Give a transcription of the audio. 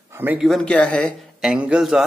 हमें गिवन क्या है, एंगल्स are.